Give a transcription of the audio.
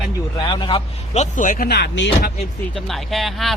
กันอยู่แล้วนะครับ รถสวยขนาดนี้นะครับ MC จำหน่ายแค่